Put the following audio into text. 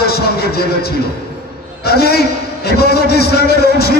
সঙ্গে জেলে ছিল। কাজেই হেফাজত ইসলামের অংশী।